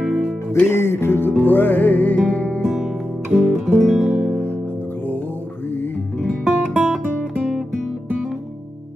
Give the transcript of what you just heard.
Be to the praise and the glory.